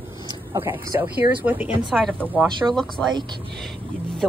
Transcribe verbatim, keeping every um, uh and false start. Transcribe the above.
Okay, so here's what the inside of the washer looks like. The